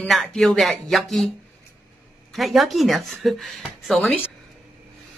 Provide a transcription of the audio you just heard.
Not feel that yuckiness. So let me.